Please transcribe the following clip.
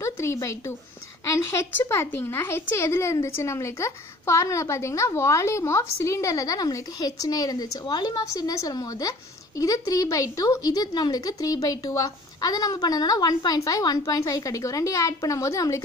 To 3/2. And H பார்த்தீங்கன்னா, H எதில் இருந்துச்சு நம்மளுக்கு? ஃபார்முலா பார்த்தீங்கன்னா வால்யூம் ஆஃப் சிலிண்டரில் தான் நம்மளுக்கு ஹெச்னே இருந்துச்சு. Volume of cylinder சொல்லும் போது இது 3/2, இது நம்மளுக்கு 3/2வா? அதை நம்ம பண்ணணும்னா 1.5 1.5 கிடைக்கும். ரெண்டையும் ஆட் பண்ணும்போது நம்மளுக்கு.